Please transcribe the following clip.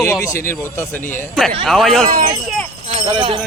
हे बी शनी भाऊ, तसं नाही आहे. आवाज येईल.